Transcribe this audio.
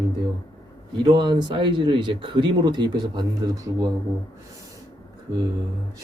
인데요. 이러한 사이즈를 이제 그림으로 대입해서 봤는데도 불구하고 그